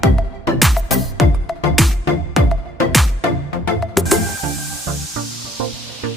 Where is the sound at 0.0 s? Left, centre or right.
Centre.